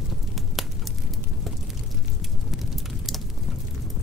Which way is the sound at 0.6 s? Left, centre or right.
Centre.